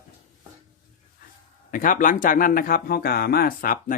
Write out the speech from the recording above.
นะครับ หลังจากนั้นนะครับเฮากะมาสับนะ